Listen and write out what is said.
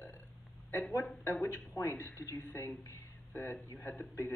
At which point did you think that you had the biggest